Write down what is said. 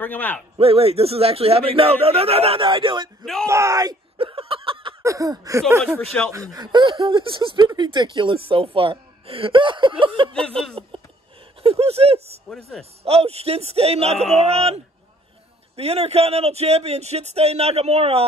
Bring him out. Wait, wait, this is actually happening? No, no, no, no, no, no, I do it. No. Bye. So much for Shelton. This has been ridiculous so far. This is... Who's this? What is this? Oh, Shinsuke Nakamura. The Intercontinental Champion, Shinsuke Nakamura.